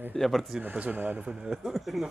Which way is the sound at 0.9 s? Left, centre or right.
Right.